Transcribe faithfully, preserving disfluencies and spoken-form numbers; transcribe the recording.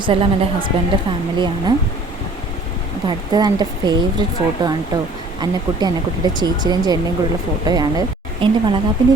എല്ലാം എന്റെ ഹസ്ബൻഡിന്റെ ഫാമിലിയാണ്. അപ്പോൾ അടുത്തത് എന്റെ ഫേവറേറ്റ് ഫോട്ടോ ആണ് കേട്ടോ. അന്നക്കുട്ടി, അന്നക്കുട്ടിയുടെ ചേച്ചിയുടെയും ചേട്ടന്റെയും കൂടെയുള്ള ഫോട്ടോയാണ്. എന്റെ വളകാപ്പിന്റെ.